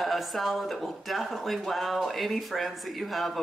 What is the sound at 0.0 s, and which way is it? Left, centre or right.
Speech, centre.